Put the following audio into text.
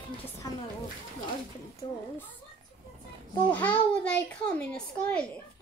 Can just hammer or open doors. Well, how will they come in a skylift?